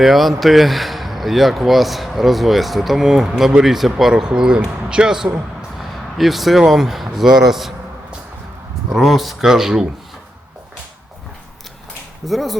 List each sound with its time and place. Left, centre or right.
0.0 s speech: centre
5.7 s a sound: centre
6.7 s speech: centre
9.0 s speech: centre
12.2 s speech: centre